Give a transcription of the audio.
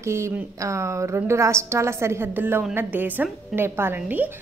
రెండు రాష్ట్రాల సరిహద్దుల్లో ఉన్న దేశం నేపాల్ అండి.